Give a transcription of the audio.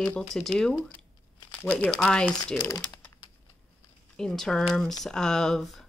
Able to do what your eyes do in terms of